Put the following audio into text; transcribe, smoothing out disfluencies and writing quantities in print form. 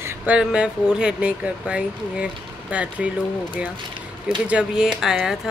पर मैं फोरहेड नहीं कर पाई, ये बैटरी लो हो गया, क्योंकि जब ये आया था।